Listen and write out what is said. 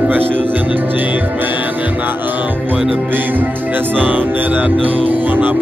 Fresh shoes in the jeans, man, and I avoid the beef. That's something that I do when I.